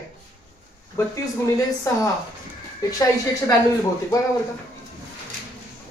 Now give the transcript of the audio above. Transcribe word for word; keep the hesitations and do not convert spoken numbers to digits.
बत्तीस गुणिले सहा, एकशे ऐंशी, एकशे ब्याण्णव येईल बहुतेक. बघा बरं का.